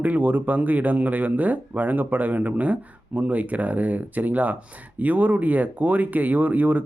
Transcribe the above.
1/3 பங்கு இடங்களை வந்து வழங்கப்பட வேண்டும்னு முன்வைக்கிறாரு. சரிங்களா? இவருடைய கோரிக்கை, இவர்.